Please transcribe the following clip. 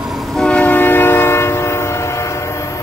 (no speech)